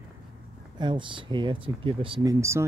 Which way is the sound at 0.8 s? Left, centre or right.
Centre.